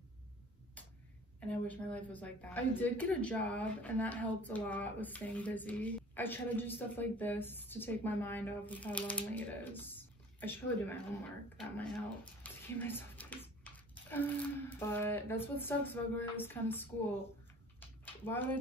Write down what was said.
And I wish my life was like that. I did get a job and that helped a lot with staying busy. I try to do stuff like this to take my mind off of how lonely it is. I should probably do my homework. That might help to keep myself busy. But that's what sucks about going to this kind of school. Why would I